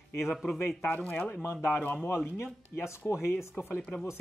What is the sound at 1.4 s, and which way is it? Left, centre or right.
Speech, left.